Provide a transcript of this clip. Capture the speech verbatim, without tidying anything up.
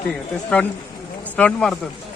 ते stunt stunt मारतात.